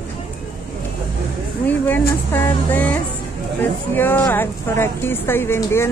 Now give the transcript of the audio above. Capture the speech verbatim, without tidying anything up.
Muy buenas tardes. Pues yo por aquí estoy vendiendo.